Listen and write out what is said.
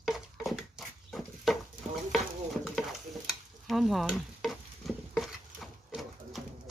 หอม หอม